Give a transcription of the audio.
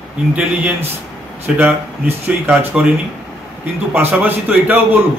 Intelligence সেটা নিশ্চয়ই কাজ করেনি, কিন্তু পাশাপাশি তো এটাও বলবো।